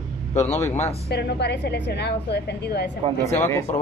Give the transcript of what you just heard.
Pero no ven más. Pero no parece lesionado o defendido a ese momento. Se va a comprobar.